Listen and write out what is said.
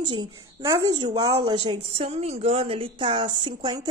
Na videoaula, gente, se eu não me engano, ele tá R$